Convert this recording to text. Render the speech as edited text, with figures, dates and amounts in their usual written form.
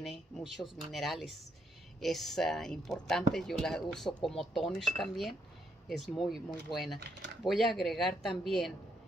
Muchos minerales. Es importante, yo la uso como toner también. Es muy, muy buena. Voy a agregar también.